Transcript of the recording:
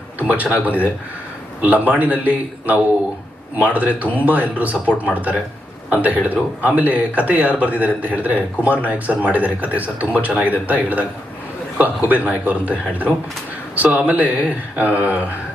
ತುಂಬ ಚೆನ್ನಾಗಿ ಬಂದಿದೆ. ಲಂಬಾಣಿನಲ್ಲಿ ನಾವು ಮಾಡಿದ್ರೆ ತುಂಬ ಎಲ್ಲರೂ ಸಪೋರ್ಟ್ ಮಾಡ್ತಾರೆ ಅಂತ ಹೇಳಿದ್ರು. ಆಮೇಲೆ ಕತೆ ಯಾರು ಬರೆದಿದ್ದಾರೆ ಅಂತ ಹೇಳಿದ್ರೆ, ಕುಮಾರ್ ನಾಯಕ್ ಸರ್ ಮಾಡಿದ್ದಾರೆ ಕತೆ ಸರ್, ತುಂಬ ಚೆನ್ನಾಗಿದೆ ಅಂತ ಹೇಳಿದಾಗ, ಕುಬೇರ್ ನಾಯಕ್ ಅವರು ಅಂತ ಹೇಳಿದ್ರು. ಸೊ ಆಮೇಲೆ.